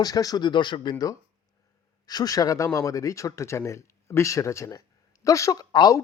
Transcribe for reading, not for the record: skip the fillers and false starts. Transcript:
নমস্কার শুধু দর্শকবৃন্দ, সুস্বাগতম আমাদের এই ছোট্ট চ্যানেল বিশ্বের রচনায়। দর্শক, আউট।